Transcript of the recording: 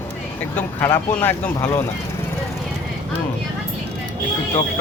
একদম খারাপও না, একদম ভালো না। একটু টক।